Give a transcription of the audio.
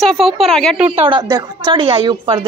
Sofa ऊपर आ गया टूटा उड़ा, देखो चढ़ी आई ऊपर।